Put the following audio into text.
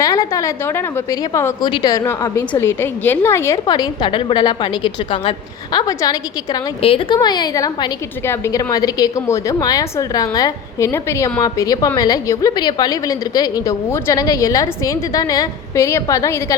மேலத்தாளத்தோட நம்ம பெரியப்பாவை கூட்டிகிட்டு வரணும் அப்படின்னு சொல்லிட்டு எல்லா ஏற்பாடையும் தடல் புடலாக பண்ணிக்கிட்டு இருக்காங்க. அப்போ ஜானகி கேட்குறாங்க, எதுக்கு மாயா இதெல்லாம் பண்ணிக்கிட்டு இருக்க அப்படிங்கிற மாதிரி கேட்கும்போது மாயா சொல்கிறாங்க, என்ன பெரியம்மா, பெரியப்பா மேலே எவ்வளோ பெரிய பழி விழுந்திருக்கு, இந்த ஊர் ஜனங்க எல்லாரும் சேர்ந்து தானே பெரியப்பா தான் இதுக்கெல்லாம்.